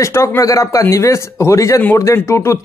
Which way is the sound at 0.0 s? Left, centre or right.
Left.